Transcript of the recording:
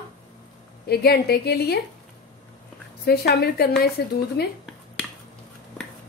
1 घंटे के लिए। इसमें शामिल करना है इसे दूध में।